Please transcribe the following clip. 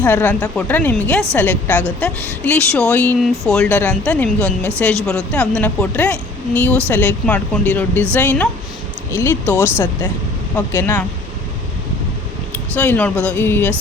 ಹರ್ ಅಂತ ಕೊಟ್ಟರೆ ನಿಮಗೆ ಸೆಲೆಕ್ಟ್ ಆಗುತ್ತೆ. ಇಲ್ಲಿ ಶೋ ಇನ್ ಫೋಲ್ಡರ್ ಅಂತ ನಿಮಗೆ ಒಂದು ಮೆಸೇಜ್ ಬರುತ್ತೆ. ಅದನ್ನು ಕೊಟ್ಟರೆ ನೀವು ಸೆಲೆಕ್ಟ್ ಮಾಡ್ಕೊಂಡಿರೋ ಡಿಸೈನು ಇಲ್ಲಿ ತೋರಿಸತ್ತೆ, ಓಕೆನಾ? ಸೊ ಇಲ್ಲಿ ನೋಡ್ಬೋದು, US.